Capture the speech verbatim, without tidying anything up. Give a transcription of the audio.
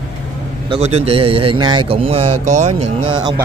Đó cô chú anh chị, thì hiện nay cũng có những ông bà.